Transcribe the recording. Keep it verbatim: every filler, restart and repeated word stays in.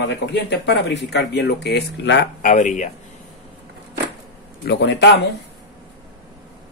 De corriente para verificar bien lo que es la avería. Lo conectamos.